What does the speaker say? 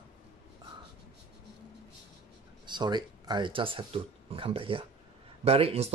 Sorry, I just have to come back here. Bearing installation.